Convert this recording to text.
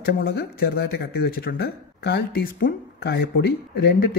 പച്ചമുളക് ചെറുതായിട്ട് കട്ട് ചെയ്ത് വെച്ചിട്ടുണ്ട്. 1/4 ടീസ്പൂൺ കായപ്പൊടി, 2.